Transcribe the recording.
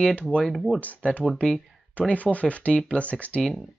Void votes. That would be 2450 plus 16.